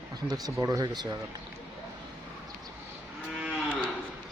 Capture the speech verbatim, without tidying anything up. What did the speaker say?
এখন দেখছি বড় হয়ে গেছে আগাটা।